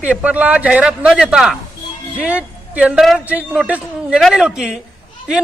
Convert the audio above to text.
पेपरला जाहिरात न देता जी टेंडरची नोटीस निघालेली होती ती.